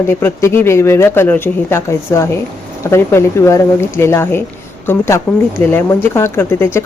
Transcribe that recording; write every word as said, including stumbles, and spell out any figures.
प्रत्येकी वेगवेगळ्या कलरचे हे टाकायचं आहे. आता मी पहिले पिवळा रंग घेतलेला आहे, तो मी टाकून घेतलेला आहे. म्हणजे काय करते, त्याच्या.